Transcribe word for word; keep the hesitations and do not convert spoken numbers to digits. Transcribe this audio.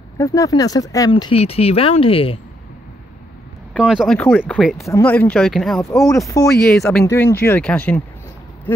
There's nothing that says M T T round here. Guys, I call it quits. I'm not even joking. Out of all the four years I've been doing geocaching, this